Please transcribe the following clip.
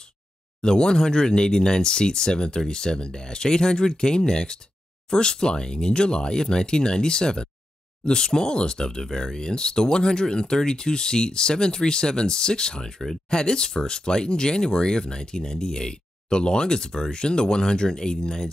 The 189-seat 737-800 came next, first flying in July of 1997. The smallest of the variants, the 132-seat 737-600, had its first flight in January of 1998. The longest version, the 189